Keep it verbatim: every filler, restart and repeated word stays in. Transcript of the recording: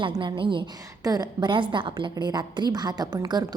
लागणार नाही आहे. तर बऱ्याचदा आपल्याकडे रात्री भात आपण करतो.